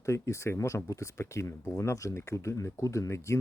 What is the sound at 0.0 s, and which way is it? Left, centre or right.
Speech, left.